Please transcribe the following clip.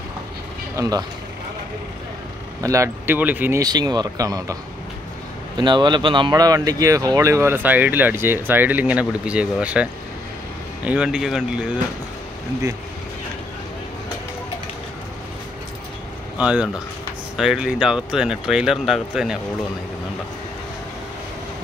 ഉണ്ടോ, നല്ല അടിപൊളി ഫിനിഷിങ് വർക്കാണ് കേട്ടോ. പിന്നെ അതുപോലെ ഇപ്പോൾ നമ്മുടെ വണ്ടിക്ക് ഹോൾ ഇതുപോലെ സൈഡിൽ ഇങ്ങനെ പിടിപ്പിച്ചേക്കുക. പക്ഷേ ഈ വണ്ടിക്ക് കണ്ടില്ലേ, ഇത് എന്ത് ആ ഇതുണ്ടോ സൈഡിൽ ഇതിന്റെ അകത്ത് തന്നെ, ട്രെയിലറിന്റെ അകത്ത് തന്നെ ഹോള് വന്നേക്കുന്നുണ്ടോ.